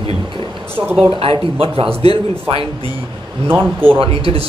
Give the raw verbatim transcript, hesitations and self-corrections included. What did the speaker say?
Really great. Let's talk about I I T Madras. There we'll find the non-core or interdisciplinary.